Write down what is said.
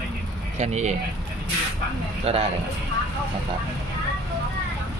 แค่นี้เอง ก็ได้แล้ว นะครับ